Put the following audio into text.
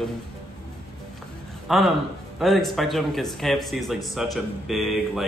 I don't know. I expected them because KFC is such a big